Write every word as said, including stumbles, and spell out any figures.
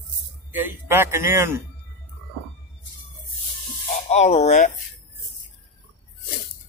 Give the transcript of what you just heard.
Yeah, he's backing in auto wrap.